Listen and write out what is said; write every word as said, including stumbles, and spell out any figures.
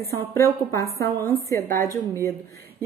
São a preocupação, a ansiedade e o medo.